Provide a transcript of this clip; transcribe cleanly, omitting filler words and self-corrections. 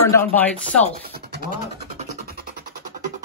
Turned on by itself. What?